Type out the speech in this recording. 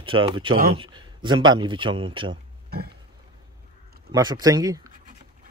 Trzeba wyciągnąć. Zębami wyciągnąć trzeba. Masz obcęgi?